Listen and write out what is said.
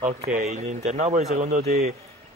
Ok, l'Inter-Napoli secondo te